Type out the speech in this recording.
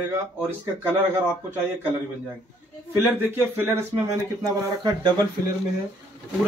और इसका कलर अगर आपको चाहिए कलर भी बन जाएगा। फिलर देखिए, फिलर इसमें मैंने कितना बना रखा है, डबल फिलर में है पूरा।